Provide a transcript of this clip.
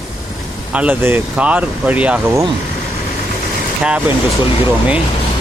அல்லது கார் வழியாகவும், கேப் என்று சொல்கிறோமே.